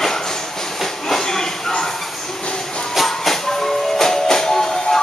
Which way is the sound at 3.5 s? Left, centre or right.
Centre.